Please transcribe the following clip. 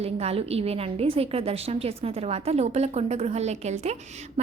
లింగాలు ఇవేనండి. సో ఇక్కడ దర్శనం చేసుకున్న తర్వాత లోపల కొండ గృహల్లోకి వెళ్తే.